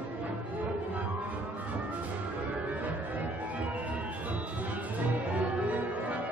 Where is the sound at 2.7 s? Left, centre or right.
Right.